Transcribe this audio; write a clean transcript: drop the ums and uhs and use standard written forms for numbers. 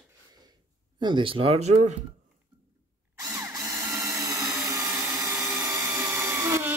And this larger.